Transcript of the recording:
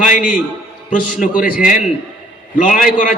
হয়নি। প্রশ্ন করেছেন, লড়াই করার।